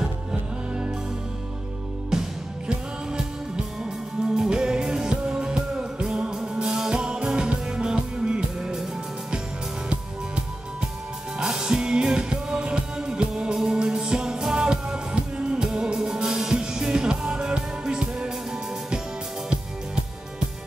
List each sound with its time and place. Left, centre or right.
0.3 s music: centre
3.1 s music: centre
11.4 s music: centre